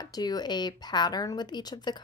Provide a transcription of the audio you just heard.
Do a pattern with each of the